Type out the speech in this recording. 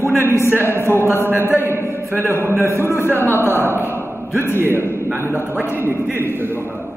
كن نساء فوق اثنتين فلهن ثلثا ما ترك. Deux tiers. Meɛna ilaq la clinique direct ad iruḥ.